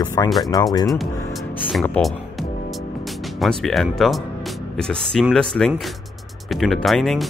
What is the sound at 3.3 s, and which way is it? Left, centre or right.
Speech, centre.